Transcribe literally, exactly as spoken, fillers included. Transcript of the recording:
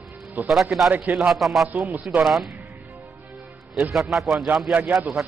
तो सड़क किनारे खेल रहा था मासूम, उसी दौरान इस घटना को अंजाम दिया गया। दुर्घटना।